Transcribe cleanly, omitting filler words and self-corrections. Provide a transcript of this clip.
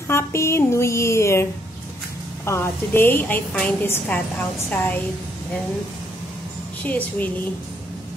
Happy New Year! Today I find this cat outside and she is really